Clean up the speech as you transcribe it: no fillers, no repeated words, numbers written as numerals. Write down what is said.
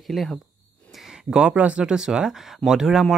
লিখিলেই হ'ব। গ প্ৰশ্নটো চোৱা, মধুৰামৰ।